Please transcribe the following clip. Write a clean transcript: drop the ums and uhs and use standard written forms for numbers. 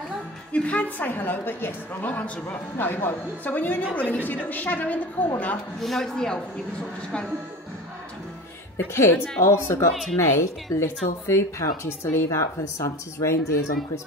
You can say hello, but yes. I'll not answer back. No, you won't. So when you're in your room and you see a little shadow in the corner, you'll know it's the elf, and you can sort of just go. The kids also got to make little food pouches to leave out for the Santa's reindeers on Christmas.